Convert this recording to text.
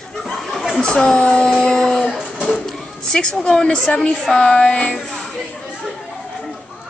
And so 6 will go into 75.